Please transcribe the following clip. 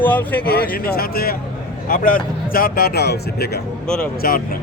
આવશે કે એની સાથે આપણા ચાર ટાટા આવશે ભેગા. ચારના.